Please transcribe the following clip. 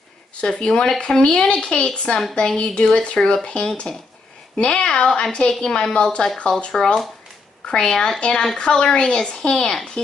So if you want to communicate something, you do it through a painting. Now I'm taking my multicultural crayon and I'm coloring his hand.